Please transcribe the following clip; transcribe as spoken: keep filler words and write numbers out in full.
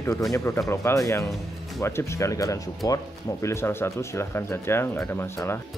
Dua-duanya produk lokal yang wajib sekali kalian support. Mau pilih salah satu silahkan saja, nggak ada masalah.